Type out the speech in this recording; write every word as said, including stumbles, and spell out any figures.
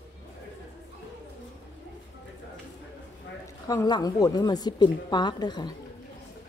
ข้างหลังโบสถ์นี่มันสิเป็น park ด้วยค่ะ